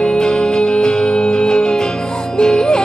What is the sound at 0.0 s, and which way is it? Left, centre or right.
Music, left.